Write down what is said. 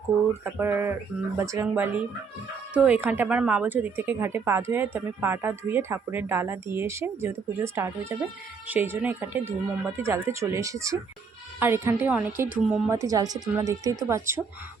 ঠাকুর, তারপর বজরংবলী। তো এখানটা আমার মা বলছে ওদিক থেকে ঘাটে পা ধুয়ে, তো আমি পাটা ধুয়ে ঠাকুরের ডালা দিয়ে এসে, যেহেতু পুজো স্টার্ট হয়ে যাবে সেই জন্য এখানটায় ধূপ মোমবাতি জ্বালতে চলে এসেছি। আর এখানটায় অনেকেই ধূপ মোমবাতি জ্বালছে, তোমরা দেখতেই তো পাচ্ছ।